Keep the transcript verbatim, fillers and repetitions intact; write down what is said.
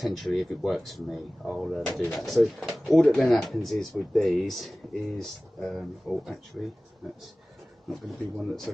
Potentially, if it works for me, I'll um, do that. So all that then happens is with these is, um, oh, actually, that's not gonna be one that's